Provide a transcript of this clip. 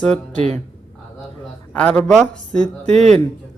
64, আরবা সিত্তিন।